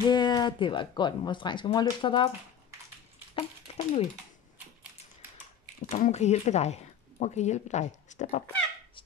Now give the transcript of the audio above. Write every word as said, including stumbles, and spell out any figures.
Her, det var godt, mors dreng. Skal mor løfte dig op? Kom, kom nu. Kom, mor kan hjælpe dig. Mor kan hjælpe dig. Step up.